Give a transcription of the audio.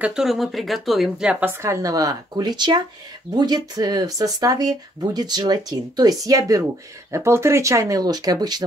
Которую мы приготовим для пасхального кулича, будет в составе будет желатин. То есть я беру 1,5 чайной ложки обычного.